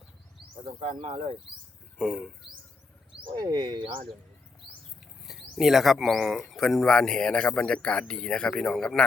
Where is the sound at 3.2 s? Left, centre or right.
Right.